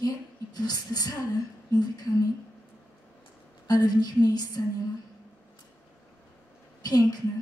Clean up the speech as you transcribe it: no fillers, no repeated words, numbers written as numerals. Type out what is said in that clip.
I puste sale, mówi kamień, ale w nich miejsca nie ma. Piękne.